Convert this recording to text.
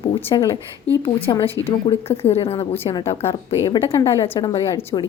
പൂച്ചകൾ, ഈ പൂച്ച നമ്മളെ ഷീറ്റുമ്പോൾ കുടുക്ക കയറി ഇറങ്ങുന്ന പൂച്ചയാണ് കേട്ടോ. കറുപ്പ്. എവിടെ കണ്ടാലും അച്ചേട്ടൻ പറയും അടിച്ചു.